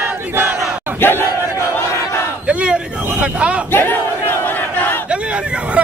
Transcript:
ಎಲ್ಲಿವರೆಗೆ ಹೋರಾಟ? ಎಲ್ಲಿವರೆಗೆ ಹೋರಾಟ?